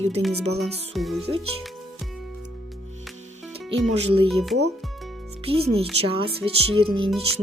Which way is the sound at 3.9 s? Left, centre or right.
Right.